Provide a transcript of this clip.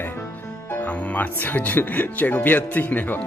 Ammazza, c'è un piattino.